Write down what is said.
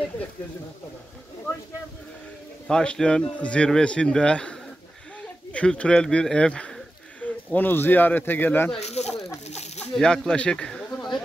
Taşlı'nın zirvesinde kültürel bir ev. Onu ziyarete gelen yaklaşık